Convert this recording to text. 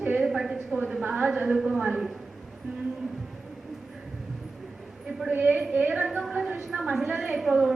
ఏది పట్టించుకోవద్దు, బాగా చదువుకోవాలి. ఇప్పుడు ఏ ఏ రంగంలో చూసినా మహిళలే ఎక్కువగా.